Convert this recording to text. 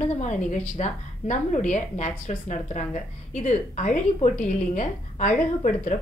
உன்னதமான நிகழ்ச்சி தான் நம்மளுடைய நேச்சுரல்ஸ் நடத்துகிறாங்க. இது அழகி போட்டி இல்லைங்க, அழகுபடுத்துகிற.